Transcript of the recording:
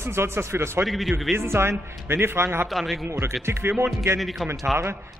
Soll es das für das heutige Video gewesen sein. Wenn ihr Fragen habt, Anregungen oder Kritik, wie immer unten gerne in die Kommentare.